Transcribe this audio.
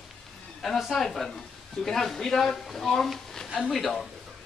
And a side button. So you can have without arm and with arm.